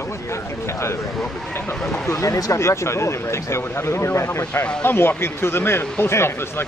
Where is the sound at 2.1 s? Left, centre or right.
Left.